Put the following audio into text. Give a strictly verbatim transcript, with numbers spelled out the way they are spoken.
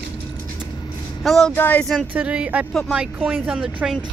Hello guys, and today I put my coins on the train.